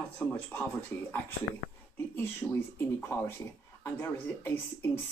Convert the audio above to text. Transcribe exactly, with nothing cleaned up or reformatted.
Not so much poverty, actually. The issue is inequality. And there is a